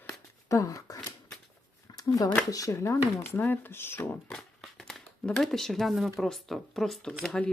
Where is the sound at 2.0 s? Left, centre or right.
Left.